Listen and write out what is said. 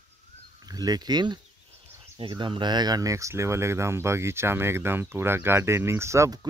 लेकिन एकदम रहेगा नेक्स्ट लेवल, एकदम बगीचा में एकदम पूरा गार्डनिंग सब कुछ।